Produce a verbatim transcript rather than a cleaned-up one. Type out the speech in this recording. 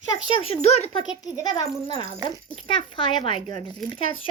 Şu arkadaşlar, şu dördü paketliydi ve ben bundan aldım. İki tane fare var gördüğünüz gibi. Bir tanesi.